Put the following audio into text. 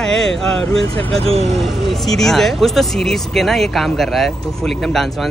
है रुहेल सर का जो सीरीज है, कुछ तो सीरीज के ना ये काम कर रहा है, तो फुल एकदम डांस वांस।